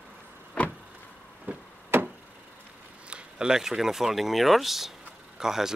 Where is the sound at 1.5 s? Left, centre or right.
Right.